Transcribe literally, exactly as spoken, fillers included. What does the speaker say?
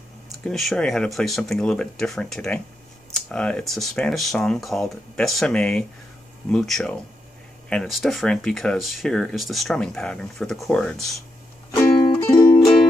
I'm going to show you how to play something a little bit different today. Uh, it's a Spanish song called Besame Mucho, and it's different because here is the strumming pattern for the chords.